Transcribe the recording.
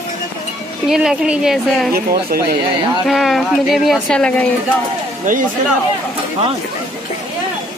ये लकड़ी जैसा है। ये बहुत सही लग रहा है। हाँ, मुझे भी अच्छा लगा ये। नहीं इसके हाँ।